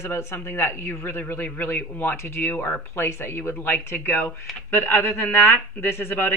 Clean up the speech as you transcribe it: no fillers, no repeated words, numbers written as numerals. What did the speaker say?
About something that you really, really, really want to do or a place that you would like to go. But other than that, this is about